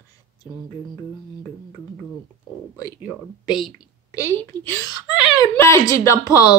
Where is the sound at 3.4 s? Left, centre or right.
Centre.